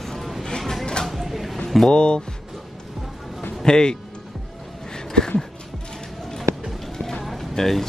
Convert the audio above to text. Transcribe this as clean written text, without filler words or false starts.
Wolf. Hey. Yeah, he's